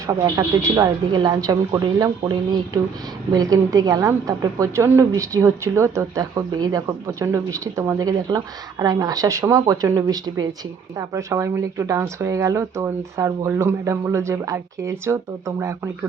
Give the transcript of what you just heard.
সব এক হাতে ছিল। আর এদিকে লাঞ্চ আমি করে নিলাম, করে নিয়ে একটু বেলকনিতে গেলাম। তারপরে প্রচণ্ড বৃষ্টি হচ্ছিলো, তো দেখো এই দেখো প্রচণ্ড বৃষ্টি তোমাদেরকে দেখলাম। আর আমি আসার সময় প্রচণ্ড বৃষ্টি পেয়েছি। তারপরে সবাই মিলে একটু ডান্স হয়ে গেল। তো স্যার বললো, ম্যাডাম বললো যে আর খেয়েছো তো তোমরা এখন একটু।